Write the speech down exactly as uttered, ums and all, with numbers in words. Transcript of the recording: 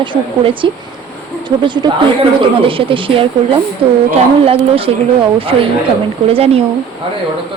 Shoot করেছি। ছোট ছোট ক্লিপগুলো তোমাদের সাথে শেয়ার করলাম। তো কেমন লাগলো সেগুলো অবশ্যই কমেন্ট করে জানিও। আরে ওটা তো।